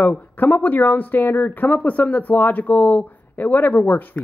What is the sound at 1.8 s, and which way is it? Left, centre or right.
Speech, left.